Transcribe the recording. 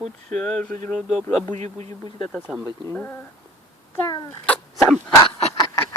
Pocieszyć, no dobrze. A buzi, buzi, buzi, tata sam weźmie. Sam. Sam.